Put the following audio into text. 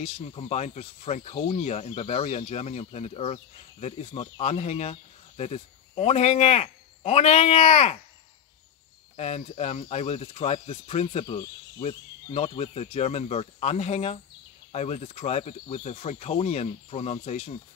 Combined with Franconia in Bavaria in Germany on planet Earth, that is not Anhänger, that is Anhänger, Anhänger! And I will describe this principle not with the German word Anhänger, I will describe it with the Franconian pronunciation.